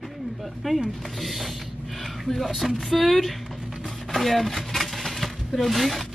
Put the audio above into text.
But I am. We got some food. We have little Greek.